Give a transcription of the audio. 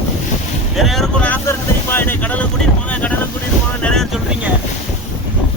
நிறைய பேருக்கு ஒரு ஆசை இருக்கு தெரியுமா, என்னை கடலுக்கு கூட்டிட்டு போங்க, கடலுக்கு கூட்டிட்டு போங்க நிறைய பேர் சொல்றீங்க.